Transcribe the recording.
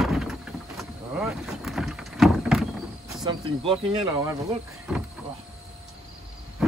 Alright. Something blocking it, I'll have a look. Oh.